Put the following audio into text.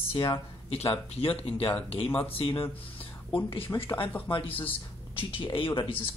Sehr etabliert in der Gamer-Szene und ich möchte einfach mal dieses GTA oder dieses